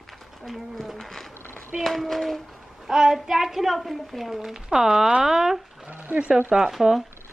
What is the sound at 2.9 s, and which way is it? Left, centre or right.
Child singing, centre.